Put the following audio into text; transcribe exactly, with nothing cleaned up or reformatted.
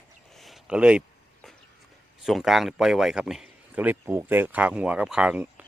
ก็เลย ส่วนกลางนี่ปล่อยไว้ครับนี่ ก็เลยปลูกแต่คางหัวกับคาง